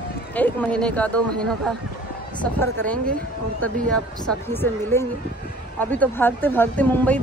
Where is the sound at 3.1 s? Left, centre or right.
Right.